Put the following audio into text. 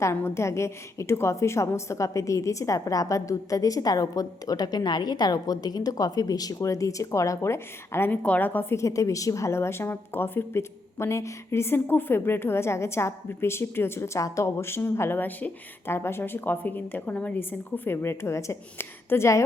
তার মধ্যে আগে একটু কফি সমস্ত কাপে দিয়ে দিয়েছি, তারপরে আবার দুধটা দিয়েছি, তার ওপর ওটাকে নাড়িয়ে তার ওপর দিয়ে কিন্তু কফি বেশি করে দিয়েছি কড়া করে। আর আমি কড়া কফি খেতে বেশি ভালোবাসি, আমার কফি মানে রিসেন্ট খুব ফেভারেট হয়ে গেছে। আগে চা বেশি প্রিয় ছিল, চা তো অবশ্যই আমি ভালোবাসি, তার পাশাপাশি কফি কিন্তু এখন আমার রিসেন্ট খুব ফেভারেট হয়ে গেছে। তো যাই হোক।